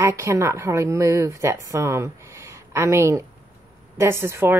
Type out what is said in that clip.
I cannot hardly move that thumb. I mean, that's as far